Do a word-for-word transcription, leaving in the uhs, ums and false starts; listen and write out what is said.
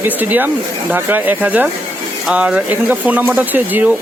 Stadium, Dhaka এক হাজার। আর এখানকার ফোন নাম্বারটা হচ্ছে জিরো।